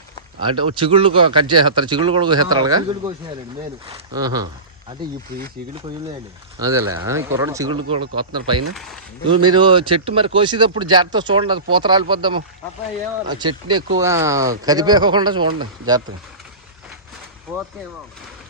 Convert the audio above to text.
అంటే చిగుళ్ళు కట్ చేసేస్తారు, చిగుళ్ళు కూడా కోసేస్తారు అలాగా? చిగుళ్ళు కోసేయాలండి నేను. ఆహా. అంటే ఇప్పుడు ఈ చిగుళ్ళు కొయ్యలేండి. అదేలే, ఈ కుర్రాడు చిగుళ్ళు కూడా కోస్తున్నారు పైన. మీరు చెట్టు మరి కోసేటప్పుడు జాగ్రత్తగా చూడండి, అది పూత రాలిపోద్దాము. అబ్బాయి ఏమో. ఆ చెట్టుని ఎక్కువ కదిపేయకుండా చూడండి జాగ్రత్తగా. పోతే ఏమో.